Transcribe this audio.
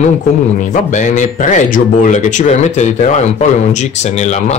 Non comuni, va bene. Pregio Ball che ci permette di trovare un Pokémon GX nella